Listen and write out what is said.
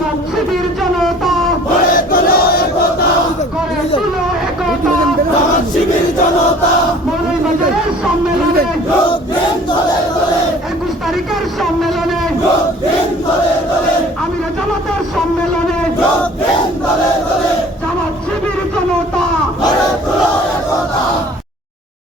শিবির জনতা গড়ে তোলো একতা। শিবির জনতা। মৌলভীবাজারের সম্মেলনে, 21 তারিখের সম্মেলনে, আমির জামাতের সম্মেলনে, জামাত শিবির জনতা।